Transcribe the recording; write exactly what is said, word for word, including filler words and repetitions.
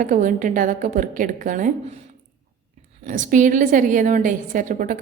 ഒക്കെ വീണിട്ടുണ്ട്, അതൊക്കെ പെറുക്കിയെടുക്കുകയാണ്. സ്പീഡിൽ ചെറിയതുകൊണ്ടേ ചിരട്ടപ്പൊട്ടൊക്കെ.